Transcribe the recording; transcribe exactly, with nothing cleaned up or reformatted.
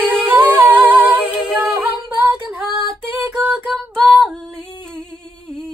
Kau hambakan hatiku kembali.